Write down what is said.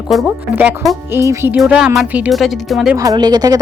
করব। দেখো এই ভিডিওটা, আমার ভিডিওটা যদি তোমাদের ভালো লেগে থাকে।